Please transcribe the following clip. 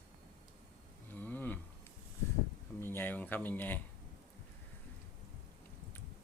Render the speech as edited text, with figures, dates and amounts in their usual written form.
คำใหญ่ๆ เบิ่งคำใหญ่ๆ